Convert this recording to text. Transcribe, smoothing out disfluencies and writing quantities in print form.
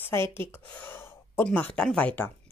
Gleichzeitig und mache dann weiter.